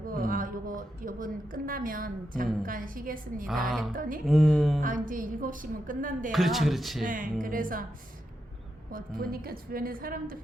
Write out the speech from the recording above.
아, 요거 요번 끝나면 잠깐 쉬겠습니다 했더니 아, 이제 7시면 끝난대요. 그렇지, 그렇지. 네, 그래서 뭐 보니까 주변에 사람도.